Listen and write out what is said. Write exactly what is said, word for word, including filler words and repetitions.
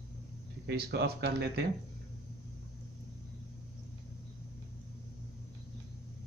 ठीक है, इसको ऑफ कर लेते हैं।